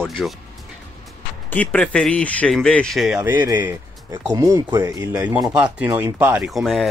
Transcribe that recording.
Chi preferisce invece avere comunque il monopattino in pari come